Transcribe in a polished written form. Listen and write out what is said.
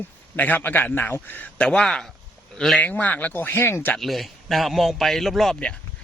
นะครับ อากาศหนาว แต่ว่าแล้งมากแล้วก็แห้งจัดเลยนะครับมองไปรอบๆเนี่ย